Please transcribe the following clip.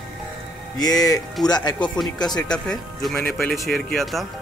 ये पूरा एक्वापोनिक का सेटअप है जो मैंने पहले शेयर किया था।